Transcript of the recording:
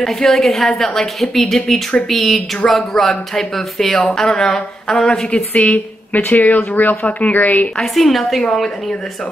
I feel like it has that like hippy dippy trippy drug rug type of feel. I don't know. I don't know if you could see. Material's real fucking great. I see nothing wrong with any of this so